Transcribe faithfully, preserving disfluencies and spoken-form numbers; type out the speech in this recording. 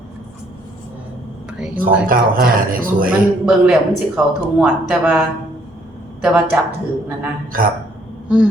ไป สองเก้าห้าเนี่ยสวย มันเบิ่งแล้วมันสิเข้าทุกงวด แต่ว่า แต่ว่าจับถือนั่นนะ ครับ อืม